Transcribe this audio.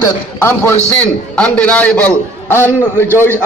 Unforeseen, undeniable, unrejoiced.